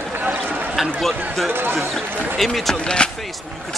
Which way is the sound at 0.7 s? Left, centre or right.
Centre.